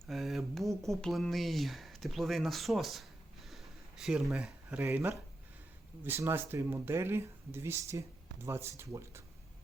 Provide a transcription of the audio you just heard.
Був куплений тепловий насос фірми Реймер 18 моделі 220 вольт.